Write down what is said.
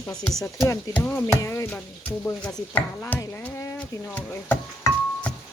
ก็สิสะเทือนติน้อแม่เอ้ย บัดนี้ผู้เบิ่งก็สิตาลายแล้วพี่น้องเอ้ย